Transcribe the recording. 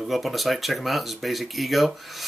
Go up on the site, check them out. It's Basic Ego.